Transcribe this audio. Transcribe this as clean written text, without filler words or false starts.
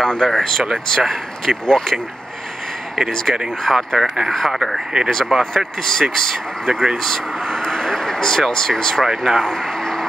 Down there, so let's keep walking. It is getting hotter and hotter. It is about 36 degrees Celsius right now.